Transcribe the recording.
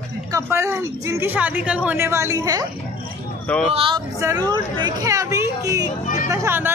Couple जिनकी शादी कल होने वाली है, तो आप जरूर देखें अभी कि कितना शानदार।